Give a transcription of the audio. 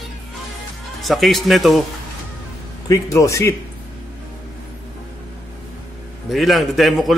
Sa case nito, quick draw sheet. Dali lang, demo ko.